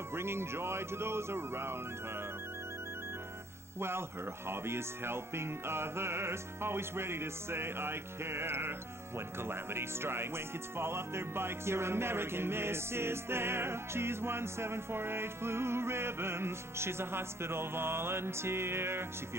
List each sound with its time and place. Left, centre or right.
0.1 s speech: right
4.5 s speech: right